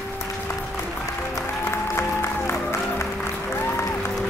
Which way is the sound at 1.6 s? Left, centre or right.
Left.